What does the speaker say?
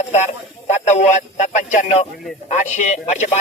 70, 790, 795, 800, 805.